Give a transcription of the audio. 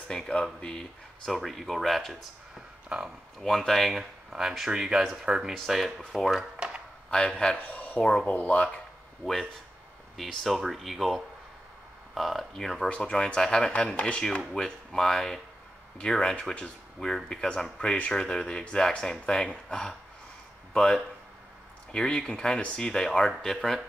Think of the Silver Eagle ratchets. One thing, I'm sure you guys have heard me say it before, I have had horrible luck with the Silver Eagle universal joints. I haven't had an issue with my GearWrench, which is weird because I'm pretty sure they're the exact same thing. But here you can kind of see they are different.